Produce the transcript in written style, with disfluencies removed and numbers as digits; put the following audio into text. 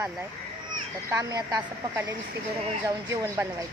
आलाय. तर काम मी आता असं पकडले, नुसती घरोघरी जाऊन जेवण बनवायचं.